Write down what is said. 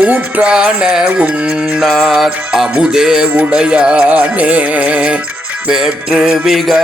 ஊற்றான உண்ணார் அமுதே உடையானே. வேற்று.